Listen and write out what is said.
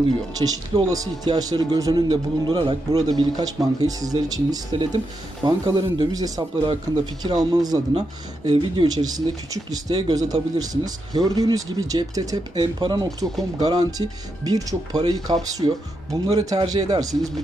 Çeşitli olası ihtiyaçları göz önünde bulundurarak burada birkaç bankayı sizler için listeledim. Bankaların döviz hesapları hakkında fikir almanız adına video içerisinde küçük listeye göz atabilirsiniz. Gördüğünüz gibi Cepteteb, enpara.com, Garanti birçok parayı kapsıyor. Bunları tercih ederseniz.